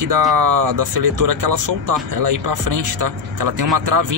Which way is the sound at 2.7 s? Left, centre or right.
Right.